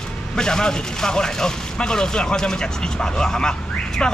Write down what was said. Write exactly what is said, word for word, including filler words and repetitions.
欲食猫就一百箍来落，莫阁啰嗦啊！看啥物食一堆一百落啊，好吗？一百。